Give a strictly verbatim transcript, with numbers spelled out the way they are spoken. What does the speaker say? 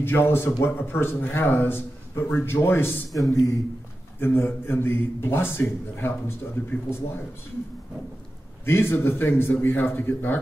Jealous of what a person has, but rejoice in the in the in the blessing that happens to other people's lives. These are the things that we have to get back.